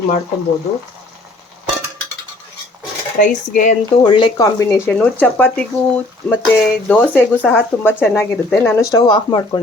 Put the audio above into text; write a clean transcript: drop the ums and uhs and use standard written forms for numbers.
ಮಾಡ್ಕೊಬೋದು. ರೈಸ್ಗೆ ಅಂತೂ ಒಳ್ಳೆ ಕಾಂಬಿನೇಷನು, ಚಪಾತಿಗೂ ಮತ್ತು ದೋಸೆಗೂ ಸಹ ತುಂಬ ಚೆನ್ನಾಗಿರುತ್ತೆ. ನಾನು ಸ್ಟವ್ ಆಫ್ ಮಾಡ್ಕೊಂಡು.